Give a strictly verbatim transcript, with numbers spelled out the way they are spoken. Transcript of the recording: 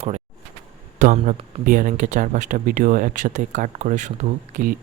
করে। তো আমরা বিআরএনকে চার পাঁচটা ভিডিও একসাথে কাট করে শুধু।